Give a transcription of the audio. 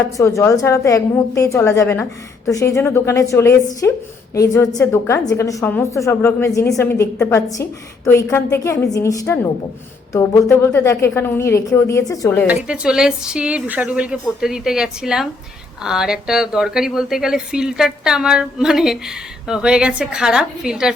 পাচ্ছ, জল ছাড়া তো এক মুহূর্তেই চলা যাবে না। তো সেই জন্য দোকানে চলে এসেছি। এই যে হচ্ছে দোকান, যেখানে সমস্ত সব রকমের জিনিস আমি দেখতে পাচ্ছি। তো এইখান থেকে আমি জিনিসটা নেবো। তো বলতে বলতে দেখো এখানে উনি রেখেও দিয়েছে, চলে বাড়িতে চলে এসেছি। রুষা রুবেলকে পড়তে দিতে গেছিলাম। আর একটা দরকারি বলতে গেলে ফিল্টারটা আমার মানে হয়ে গেছে খারাপ, ফিল্টার।